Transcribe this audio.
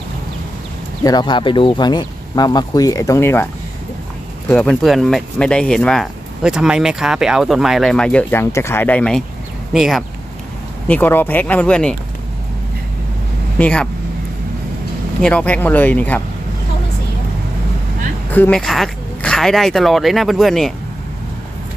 เดี๋ยวเราพาไปดูฝั่งนี้มาคุยไอ้ตรงนี้ดีกว่า เผื่อเพื่อนๆไม่ได้เห็นว่าเฮ้ยทำไมแม่ค้าไปเอาต้นไม้อะไรมาเยอะจังจะขายได้ไหม นี่ครับ นี่ก็รอแพ็คนะเพื่อนๆนี่ นี่ครับ นี่รอแพ็คหมดเลยนี่ครับ คือแม่ค้าขายได้ตลอดเลยนะเพื่อนๆนี่